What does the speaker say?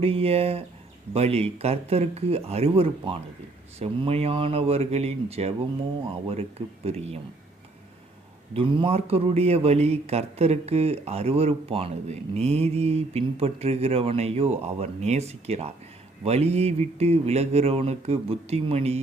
பலி கர்த்தருக்கு அருவருப்பானது, செம்மையானவர்களின் ஜெபமோ அவருக்கு பிரியம். துன்மார்க்கருடைய வழி கர்த்தருக்கு அருவருப்பானது, நீதியை பின்பற்றுகிறவனையோ அவர் நேசிக்கிறார். வழியை விட்டு விலகுகிறவனுக்கு புத்திமதி.